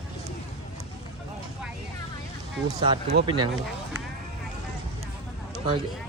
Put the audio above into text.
ปูสาดก็บ่เป็นหยัง